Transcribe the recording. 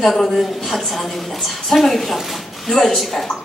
생각으로는 파악이 잘 안 됩니다. 자, 설명이 필요합니다. 누가 해주실까요?